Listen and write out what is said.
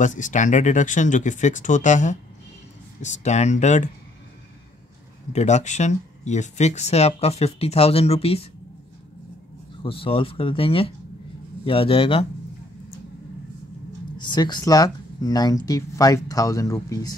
बस standard deduction जो कि फिक्स्ड होता है, स्टैंडर्ड डिडक्शन ये फिक्स है आपका 50,000 रुपीज़। इसको सॉल्व कर देंगे, ये आ जाएगा 6,95,000 रुपीज़।